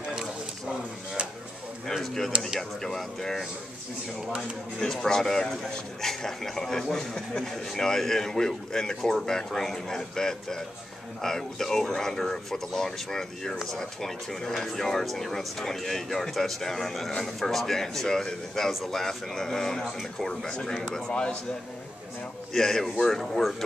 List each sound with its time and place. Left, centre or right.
1.9 s speech: centre
4.7 s speech: centre
22.5 s speech: centre